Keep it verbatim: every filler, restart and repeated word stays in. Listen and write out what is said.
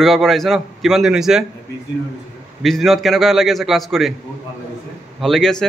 মৰিগাঁৱৰ পৰা আহিছে ন? কিমান দিন হৈছে? বিছ দিন হৈ গৈছে। বিছ দিনত কেনেকুৱা লাগি আছে ক্লাছ কৰি? বহুত ভাল লাগিছে। ভাল লাগি আছে।